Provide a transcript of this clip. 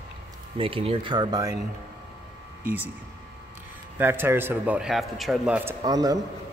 Making your car buying easy. Back tires have about half the tread left on them.